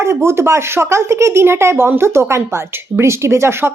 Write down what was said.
বুধবার সকাল থেকে দিনহাটায় বন্ধ দোকানপাট। বৃষ্টি ভেজা।